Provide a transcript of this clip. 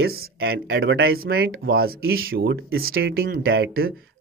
An advertisement was issued stating that